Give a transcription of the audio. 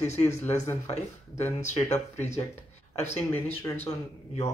CC is less than 5, then straight up reject. I've seen many students on